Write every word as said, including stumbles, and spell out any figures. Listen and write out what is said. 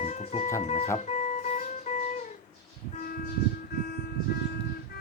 ทุกๆท่านนะครับ